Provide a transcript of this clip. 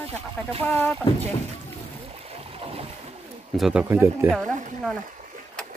Sao tao không chợt tiền.